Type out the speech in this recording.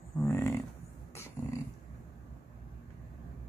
Alright, okay.